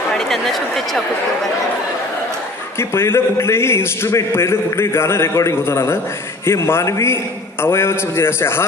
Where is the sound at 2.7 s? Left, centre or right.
Left.